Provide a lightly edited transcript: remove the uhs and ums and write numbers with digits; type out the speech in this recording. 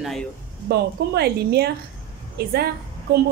Na yo. Bon, nkombo ya Lumière eza nkombo.